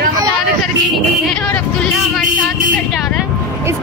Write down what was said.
तैयार करके निकले हैं और अब्दुल्ला हमारे साथ घर जा रहा है।